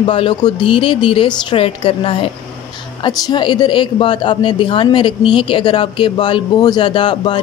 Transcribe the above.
बालों को धीरे धीरे स्ट्रेट करना है। अच्छा, इधर एक बात आपने ध्यान में रखनी है कि अगर आपके बाल बहुत ज़्यादा बारीक।